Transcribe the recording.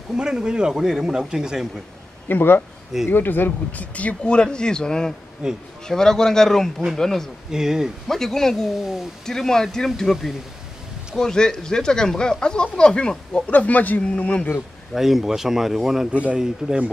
Kumareni kwenyu hakuna here munhu akutengesa imbwa? Imbwa? Iwe toziva kuti tichikura tichizwanana. Shava rako ranga riri mubhundu anozo. Manje kuno tiri mudhorobheni. Ko zvetsvaka imbwa asi wafunga wavhima? Udavhima chii muno mudhorobha? Imbwa shamari, ona toda imbwa.